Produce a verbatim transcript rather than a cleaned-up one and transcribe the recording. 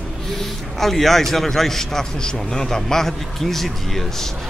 Aliás, ela já está funcionando há mais de quinze dias.